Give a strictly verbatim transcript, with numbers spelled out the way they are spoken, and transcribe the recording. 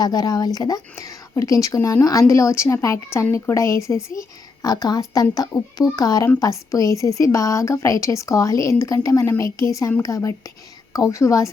లాగా రావాలి కదా, ఉడికించుకున్నాను. అందులో వచ్చిన ప్యాకెట్స్ అన్నీ కూడా వేసేసి ఆ కాస్తంత ఉప్పు, కారం, పసుపు వేసేసి బాగా ఫ్రై చేసుకోవాలి. ఎందుకంటే మనం ఎగ్ వేసాము కాబట్టి కౌసు వాసన.